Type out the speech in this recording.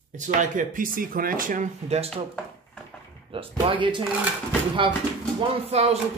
It's like a PC connection, desktop. Just plug it in. We have 1000